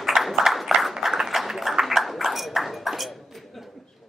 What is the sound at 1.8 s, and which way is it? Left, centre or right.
Ping, centre.